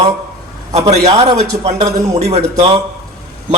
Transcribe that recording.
அப்புறம் யாரை வச்சு பண்ணுறதுன்னு முடிவெடுத்தோம்.